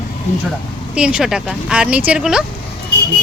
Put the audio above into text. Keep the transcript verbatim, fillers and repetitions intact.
তিনশো টাকা। তিনশো টাকা। আর নিচেরগুলো?